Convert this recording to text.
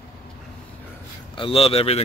I love everything.